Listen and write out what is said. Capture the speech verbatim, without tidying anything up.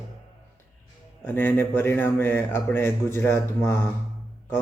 અને એને પરિણામે આપણે ગુજરાતમાં.